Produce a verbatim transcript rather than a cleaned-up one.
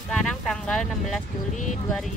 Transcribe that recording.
Sekarang tanggal enam belas Juli dua ribu.